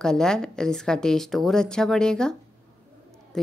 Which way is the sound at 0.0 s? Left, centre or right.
Centre.